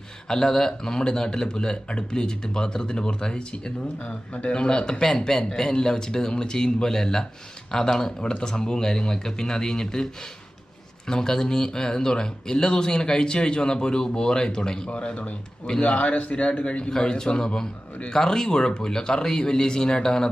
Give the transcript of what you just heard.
അല്ലാതെ നമ്മുടെ നാട്ടിലെ പോലെ അടുപ്പിൽ വെച്ചിട്ട് പാത്രത്തിന്റെ പുറത്തായി നമ്മുടെ പാനിലാണ് വെച്ചിട്ട് നമ്മൾ ചെയ്യുന്ന പോലെയല്ല. അതാണ് ഇവിടുത്തെ സംഭവം കാര്യങ്ങളൊക്കെ. പിന്നെ അത് കഴിഞ്ഞിട്ട് നമുക്കതിന് എന്താ പറയുക, എല്ലാ ദിവസവും ഇങ്ങനെ കഴിച്ച് കഴിച്ച് വന്നപ്പോൾ ഒരു ബോറായി തുടങ്ങി. പിന്നെ ആഹാരം സ്ഥിരമായിട്ട് കഴിച്ചു വന്നപ്പം കറി കുഴപ്പമില്ല, കറി വലിയ സീനായിട്ട് അങ്ങനെ.